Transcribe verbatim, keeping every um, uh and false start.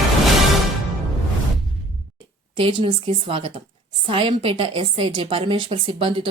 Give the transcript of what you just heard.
Tej news కి స్వాగతం. Shayampet SI J Parameshwar సిబ్బందితో.